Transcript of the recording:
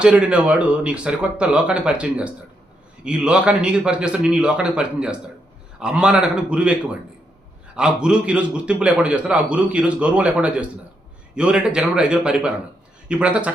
ఆచార్యుడు అనేవాడు నీకు సరికొత్త లోకాన్ని పరిచయం చేస్తాడు. ఈ లోకాన్ని నీకు పరిచయం చేస్తాడు, నేను ఈ లోకానికి పరిచయం చేస్తాడు. అమ్మా నాన్నకన్నా గురువు ఎక్కువండి. ఆ గురువుకి ఈరోజు గుర్తింపు లేకుండా చేస్తున్నారు. ఆ గురువుకి ఈరోజు గౌరవం లేకుండా చేస్తున్నారు. ఎవరంటే జగన్మోహన్ 5 ఏళ్ళ పరిపాలన. ఇప్పుడంతా.